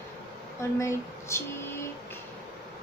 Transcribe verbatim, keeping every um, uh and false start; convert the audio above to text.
On my cheek.